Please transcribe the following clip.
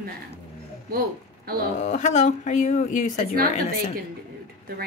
Man. Whoa. Hello. Oh, hello. Are you? You said you were innocent. It's not the bacon dude. The